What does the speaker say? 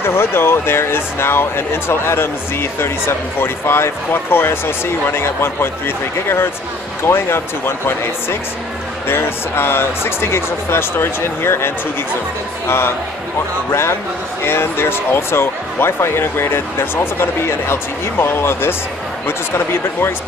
The hood though, there is now an Intel Atom Z3745 quad-core SoC running at 1.33 gigahertz, going up to 1.86. There's 60 gigs of flash storage in here and 2 gigs of RAM, and there's also Wi-Fi integrated. There's also going to be an LTE model of this, which is going to be a bit more expensive.